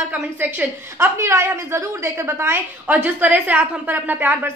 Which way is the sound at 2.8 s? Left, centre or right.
Right.